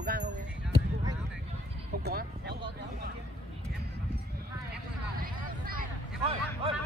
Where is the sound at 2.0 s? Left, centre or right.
Right.